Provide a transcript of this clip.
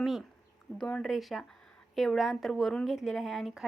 मी 2 रेषा एवढं अंतर वरून घेतलेलं आहे आणि खाली.